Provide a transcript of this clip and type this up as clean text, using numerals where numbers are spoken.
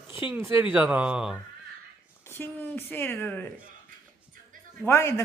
킹셀이잖아. 킹셀 왕이.